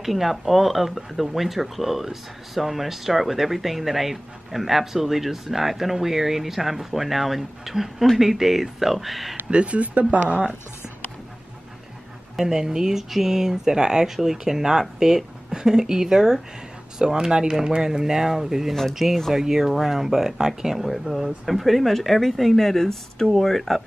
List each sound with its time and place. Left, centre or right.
0.0 s speech: centre
9.5 s speech: right
12.4 s speech: centre
18.7 s speech: centre
19.3 s speech: centre